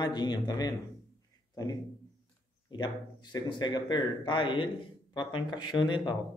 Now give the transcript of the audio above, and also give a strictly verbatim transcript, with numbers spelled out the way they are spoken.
Ladinho, tá vendo? Então ele, ele, você consegue apertar ele pra tá encaixando ele lá, ó.